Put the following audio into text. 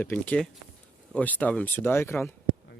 Пеньки. Ось ставимо сюди екран.